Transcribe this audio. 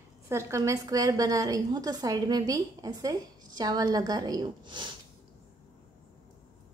Circle में square बना रही हूँ तो साइड में भी ऐसे चावल लगा रही हूँ।